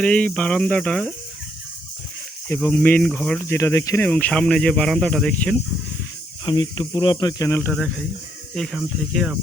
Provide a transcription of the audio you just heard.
এই বারান্দাটা এবং মেইন ঘর যেটা দেখছেন এবং সামনে যে বারান্দাটা দেখছেন, আমি একটু পুরো আপনার ক্যানেলটা দেখাই। এখান থেকে।